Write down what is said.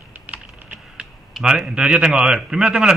¿Vale? Entonces yo tengo, a ver, primero tengo la